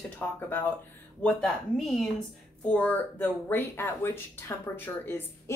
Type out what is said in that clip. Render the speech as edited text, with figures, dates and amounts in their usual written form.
To talk about what that means for the rate at which temperature is